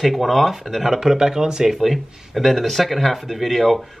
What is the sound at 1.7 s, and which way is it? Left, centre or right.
Speech, centre.